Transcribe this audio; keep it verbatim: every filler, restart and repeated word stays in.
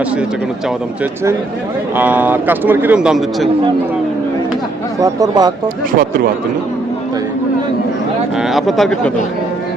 আশি হাজার টাকা চাওয়া দাম চেয়েছেন। আর কাস্টমার কীরকম দাম দিচ্ছেন? চুয়াত্তর বাহাত্তর। চুয়াত্তর বাহাত্তর না? তাই। হ্যাঁ, আপনার টার্গেট কত?